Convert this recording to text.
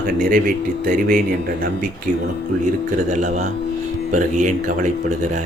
நிறைவேற்றி தருவேன் என்ற நம்பிக்கை உனக்குள் இருக்கிறதல்லவா? பிறகு ஏன் கவலைப்படுகிறாய்?